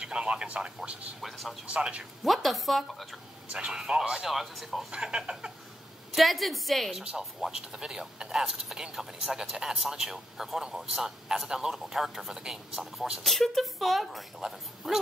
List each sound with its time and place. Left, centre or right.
0.0 s a man's voice: right
1.2 s speech: centre
1.7 s speech: right
2.2 s speech: centre
3.5 s a man's voice: centre
4.3 s speech: centre
4.9 s speech: centre
6.1 s speech: centre
7.0 s a man's voice: centre
13.2 s a man's voice: centre